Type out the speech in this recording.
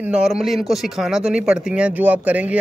Normally इनको सिखाना तो नहीं पड़ती हैं, जो आप करेंगे।